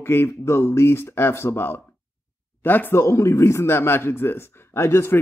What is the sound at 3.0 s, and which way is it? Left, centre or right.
A man's voice, left.